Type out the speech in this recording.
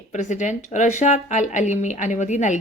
President Rashad അൽ അലിമി അനുമതി നൽകി.